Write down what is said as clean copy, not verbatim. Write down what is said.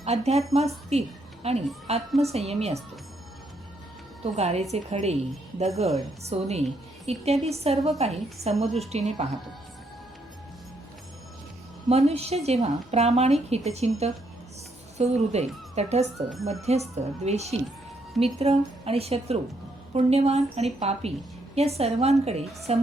अध्यात्मात स्थित आणि आत्मसंयमी असतो. तो गारेचे खडे, दगड, सोने इत्यादी सर्व काही समदृष्टीने पाहतो. मनुष्य जेव्हा प्रामाणिक, हितचिंतक, सुहृदय, तटस्थ, मध्यस्थ, द्वेषी, मित्र आणि शत्रू, पुण्यवान आणि पापी या सर्वांकडे सम.